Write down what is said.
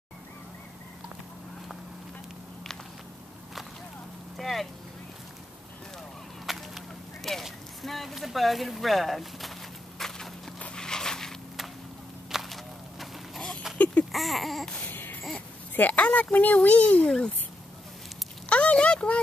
Daddy. Yeah, snug as a bug in a rug. Say, I like my new wheels. I like riding.